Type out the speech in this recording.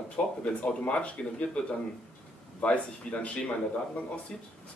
Top. Wenn es automatisch generiert wird, dann weiß ich, wie dein Schema in der Datenbank aussieht.